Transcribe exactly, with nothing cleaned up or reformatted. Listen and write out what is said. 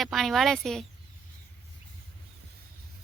પાણી વાળે છે.